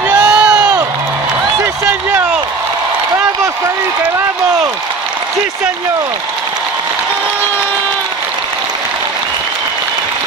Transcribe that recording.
¡Sí, señor! ¡Vamos, Felipe, vamos! ¡Sí, señor!